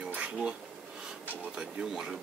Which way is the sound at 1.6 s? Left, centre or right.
Centre.